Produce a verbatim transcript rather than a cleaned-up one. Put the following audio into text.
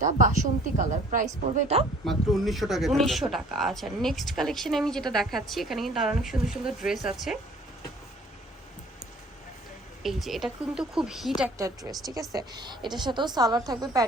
বাসন্তী colour, price পড়বে এটা মাত্র উনিশশো টাকা। উনিশশো টাকা। আচ্ছা, নেক্সট কালেকশন আমি যেটা দেখাচ্ছি, এখানে কিন্তু আরো অনেক সুন্দর সুন্দর ড্রেস আছে। এই যে এটা কিন্তু খুব হিট একটা ড্রেস, ঠিক আছে? এটার সাথেও সালোয়ার থাকবে।